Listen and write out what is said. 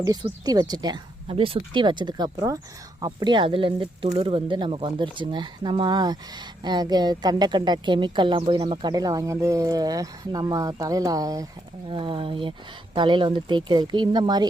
அப்படியே சுற்றி வச்சுட்டேன். அப்படியே சுற்றி வச்சதுக்கப்புறம் அப்படியே அதுலேருந்து துளிர் வந்து நமக்கு வந்துருச்சுங்க. நம்ம கண்ட கண்ட கெமிக்கல்லாம் போய் நம்ம கடையில் வாங்கி வந்து நம்ம தலையில் வந்து தேய்க்கிறதுக்கு இந்த மாதிரி.